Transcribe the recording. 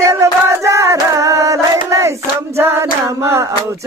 बजार लै लै सम्झनामा आउँछ।